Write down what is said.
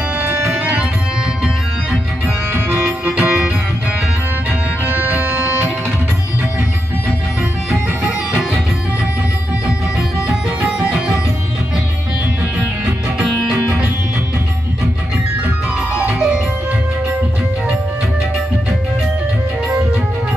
(no speech)